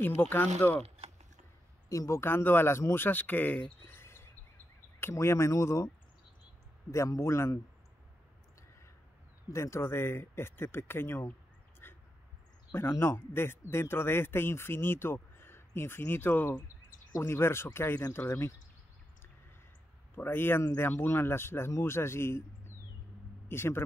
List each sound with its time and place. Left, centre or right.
0.0 s speech: left
1.9 s speech: left
6.9 s speech: left
9.5 s speech: left
11.8 s a sound: left
12.7 s speech: left
20.2 s speech: left